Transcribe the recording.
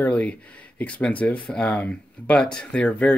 Fairly expensive, but they are very